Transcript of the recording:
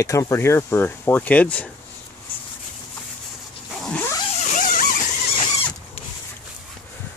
Comfort here for four kids.